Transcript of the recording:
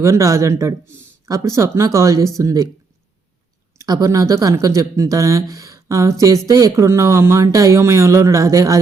అని రాజు అంటాడు. అప్పుడు స్వప్న కాల్ చేస్తుంది. అపర్ణతో కనకం చెప్తుంది. తన చేస్తే ఎక్కడున్నావు అమ్మ అంటే అయోమయంలో ఉన్నాడు. అదే.